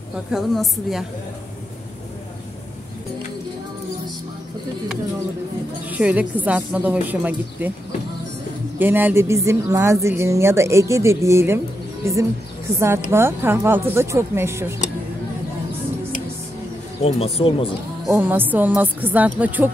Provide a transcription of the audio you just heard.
Bakalım nasıl bir yer. Şöyle kızartma da hoşuma gitti. Genelde bizim Nazilli'nin ya da Ege'de diyelim, bizim kızartma kahvaltıda çok meşhur. Olmazsa olmazı. Olmazsa olmaz, kızartma çok.